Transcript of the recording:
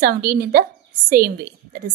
17 in the same way. That is